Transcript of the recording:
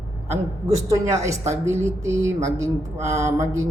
Ang gusto niya ay stability, maging